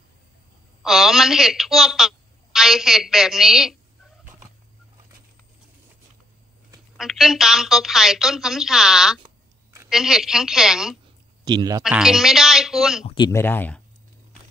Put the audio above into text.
อ๋อ มันเห็ดทั่วไปเห็ดแบบนี้ มันขึ้นตามกอไผ่ต้นคำฉา เป็นเห็ดแข็ง กินแล้วตาย มันกินไม่ได้คุณ อ๋อกินไม่ได้เหรอ?